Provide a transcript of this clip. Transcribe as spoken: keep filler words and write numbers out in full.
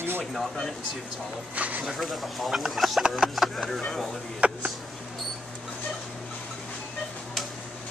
You like knock on it and see if it's hollow? Because I heard that the hollower the slurm is, the better quality it is.